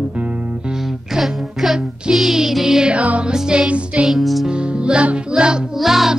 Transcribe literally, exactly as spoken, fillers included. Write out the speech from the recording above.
K, k, key, deer, almost extinct. L, l, love.